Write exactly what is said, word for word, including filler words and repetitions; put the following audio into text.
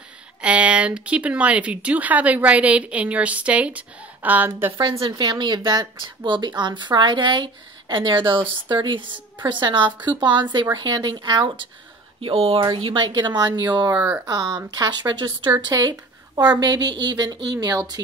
And keep in mind, if you do have a Rite Aid in your state, um, the Friends and Family event will be on Friday, and there are those thirty percent off coupons they were handing out, or you might get them on your um, cash register tape, or maybe even emailed to